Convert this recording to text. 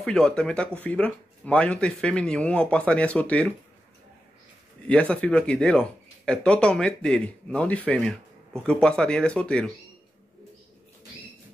O filhote também tá com fibra, mas não tem fêmea nenhuma, o passarinho é solteiro. E essa fibra aqui dele, ó, é totalmente dele, não de fêmea, porque o passarinho ele é solteiro.